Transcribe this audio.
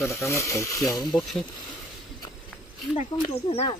Là cái mất cổ chiều nó bốt chứ. Đại công chúa thế nào?